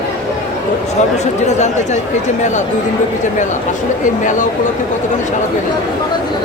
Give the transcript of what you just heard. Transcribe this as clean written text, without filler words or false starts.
তো সর্বশেষ যেটা জানতে চাই, এই যে মেলা, 2 দিনব্যাপী যে মেলা, আসলে এই মেলা উপলক্ষে কতখানি সাড়া পেলেন?